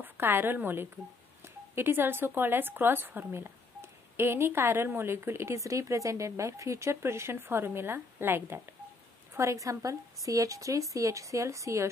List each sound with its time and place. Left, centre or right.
0.0 s a woman's voice: right